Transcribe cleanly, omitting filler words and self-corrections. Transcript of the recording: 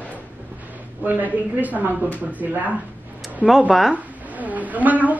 Well, nag-increase naman gud pud sila. Mo ba? Ang mga.